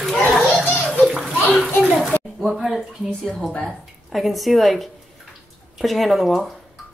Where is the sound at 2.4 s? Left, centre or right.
Centre.